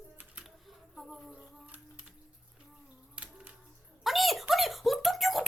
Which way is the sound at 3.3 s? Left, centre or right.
Centre.